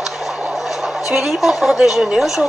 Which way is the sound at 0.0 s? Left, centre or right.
Centre.